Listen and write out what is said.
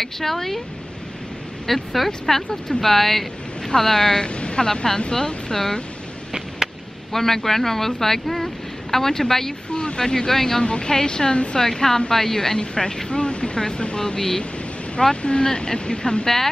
Actually, it's so expensive to buy color pencils, so when my grandma was like, I want to buy you food, but you're going on vacation, so I can't buy you any fresh fruit because it will be rotten if you come back.